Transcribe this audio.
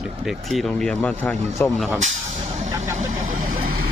เด็กๆที่โรงเรียนบ้านท่าหินส้มนะครับ